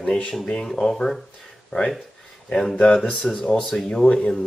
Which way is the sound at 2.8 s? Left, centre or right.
Centre.